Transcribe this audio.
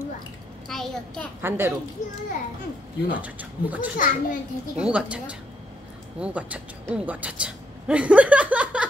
자, 이렇게. 반대로. 유나. 차차 우가차차. 호수 아니면 돼지. 우가차차 우가차차 우가차차.